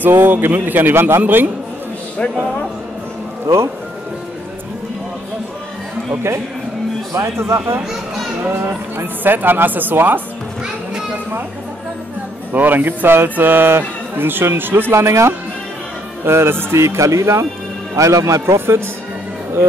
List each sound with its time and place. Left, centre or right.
0.0 s speech: right
3.5 s a man's voice: right
7.2 s speech: right
8.5 s speech: right
12.5 s a man's voice: right